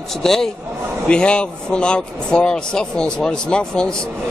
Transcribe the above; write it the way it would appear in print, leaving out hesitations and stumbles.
Today, we have for our cell phones, for our smartphones,